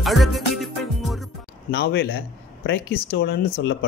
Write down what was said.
நார்வேல பிரைகிஸ்டோலன்னு சொல்லப்படுற.